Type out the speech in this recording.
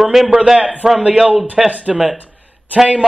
Remember that from the Old Testament. Tamar.